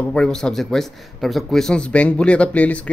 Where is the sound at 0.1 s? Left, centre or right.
Centre.